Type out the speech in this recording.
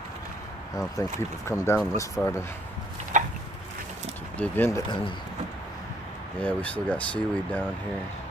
I don't think people have come down this far to dig into any. Yeah, we still got seaweed down here.